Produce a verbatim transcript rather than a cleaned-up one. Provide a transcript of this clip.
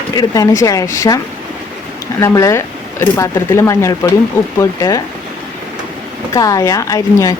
എടുത്തതിന് ശേഷം നമ്മൾ ഒരു പാത്രത്തിൽ മഞ്ഞൾപ്പൊടിയും ഉപ്പിട്ട് കായ അരിഞ്ഞു.